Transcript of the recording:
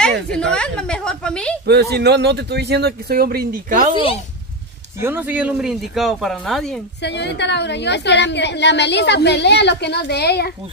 Si no es mejor para mí. Pero si no, no te estoy diciendo que soy hombre indicado. Pues sí. Si yo no soy el hombre indicado para nadie. Señorita Laura, yo es que la Melissa pelea lo que no es de ella.